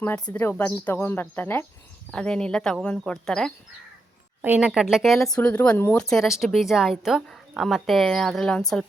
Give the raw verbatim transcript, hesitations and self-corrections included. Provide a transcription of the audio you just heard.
ಮಾಡಿಸಿದ್ರೆ ಬಂದು ತೊಗೊಂಬರ್ತಾನೆ, ಅದೇನಿಲ್ಲ, ತೊಗೊಂಬಂದು ಕೊಡ್ತಾರೆ. ಇನ್ನು ಕಡಲೆಕಾಯಿ ಎಲ್ಲ ಸುಲಿದ್ರು ಒಂದು ಮೂರು ಸೇರಷ್ಟು ಬೀಜ ಆಯಿತು. ಮತ್ತು ಅದರಲ್ಲಿ ಒಂದು ಸ್ವಲ್ಪ.